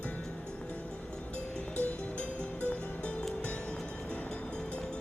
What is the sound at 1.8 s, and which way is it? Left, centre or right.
Music, left.